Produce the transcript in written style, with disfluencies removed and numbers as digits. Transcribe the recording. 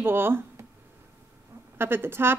Up at the top.